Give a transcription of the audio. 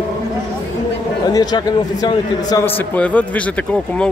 А ние чакаме официалните лица да се появят. Виждате колко много.